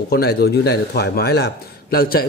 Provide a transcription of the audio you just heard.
Con này rồi như này là thoải mái làm, đang chạy.